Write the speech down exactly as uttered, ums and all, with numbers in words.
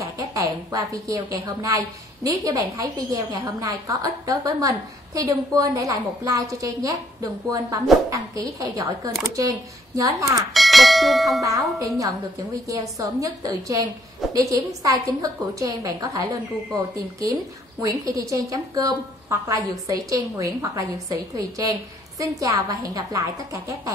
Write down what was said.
Cả các bạn qua video ngày hôm nay. Nếu như bạn thấy video ngày hôm nay có ích đối với mình thì đừng quên để lại một like cho Trang nhé. Đừng quên bấm nút đăng ký theo dõi kênh của Trang. Nhớ là bật chuông thông báo để nhận được những video sớm nhất từ Trang. Địa chỉ website chính thức của Trang bạn có thể lên Google tìm kiếm Nguyễn Thị Thùy Trang chấm com hoặc là Dược sĩ Trang Nguyễn hoặc là Dược sĩ Thùy Trang. Xin chào và hẹn gặp lại tất cả các bạn.